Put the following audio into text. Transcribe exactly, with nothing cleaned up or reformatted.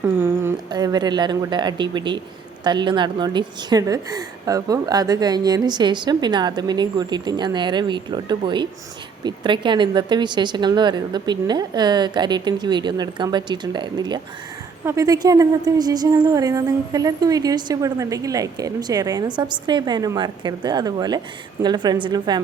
ഇവരെല്ലാവരും കൂടെ അടിപിടി തല്ല് നടന്നുകൊണ്ടിരിക്കുകയാണ്. അപ്പം അത് കഴിഞ്ഞതിന് ശേഷം പിന്നെ ആദമിനെയും കൂട്ടിയിട്ട് ഞാൻ നേരെ വീട്ടിലോട്ട് പോയി. അപ്പം ഇത്രയൊക്കെയാണ് ഇന്നത്തെ വിശേഷങ്ങൾ എന്ന് പറയുന്നത്. പിന്നെ കാര്യമായിട്ട് എനിക്ക് വീഡിയോ ഒന്നും എടുക്കാൻ പറ്റിയിട്ടുണ്ടായിരുന്നില്ല. അപ്പോൾ ഇതൊക്കെയാണ് ഇന്നത്തെ വിശേഷങ്ങൾ എന്ന് പറയുന്നത്. നിങ്ങൾക്ക് എല്ലാവർക്കും വീഡിയോ ഇഷ്ടപ്പെടുന്നുണ്ടെങ്കിൽ ലൈക്ക് ചെയ്യാനും ഷെയർ ചെയ്യാനും സബ്സ്ക്രൈബ് ചെയ്യാനും മറക്കരുത്. അതുപോലെ നിങ്ങളുടെ ഫ്രണ്ട്സിനും ഫാമിലി.